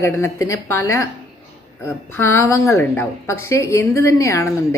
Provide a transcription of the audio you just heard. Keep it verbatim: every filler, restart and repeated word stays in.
പ്രകടനത്തിന് പല ഭാവങ്ങളുണ്ടാവും. പക്ഷേ എന്ത് തന്നെയാണെന്നുണ്ടെങ്കിലും.